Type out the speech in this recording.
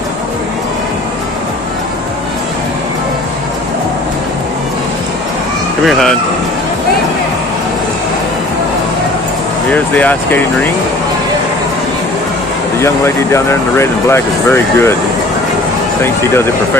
Come here, hon. Here's the ice skating ring. The young lady down there in the red and black is very good. I think she does it professionally.